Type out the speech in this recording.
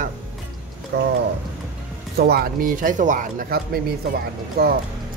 ก็ สว่านมีใช้สว่านนะครับ ไม่มีสว่านผมก็